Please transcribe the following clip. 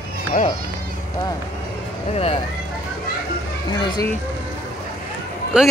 Oh, wow. Look at that. You gonna see? Look.